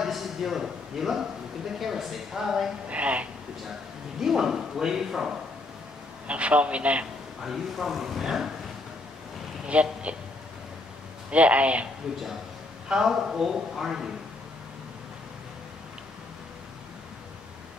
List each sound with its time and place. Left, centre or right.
0.0 s a man's voice: centre
2.9 s a man's voice: right
4.2 s a man's voice: centre
6.2 s a man's voice: right
7.4 s speech: centre
9.7 s a man's voice: right
11.2 s a man's voice: right
12.8 s a man's voice: centre